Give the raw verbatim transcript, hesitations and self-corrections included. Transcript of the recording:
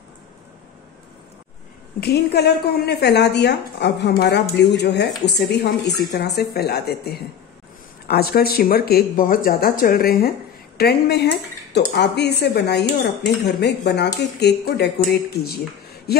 Green colour को हमने फैला दिया। अब हमारा ब्लू जो है उसे भी हम इसी तरह से फैला देते हैं। आजकल शिमर केक बहुत ज़्यादा चल रहे हैं, ट्रेंड में है, तो आप भी इसे बनाइए और अपने घर में बना के केक को डेकोरेट कीजिए। या।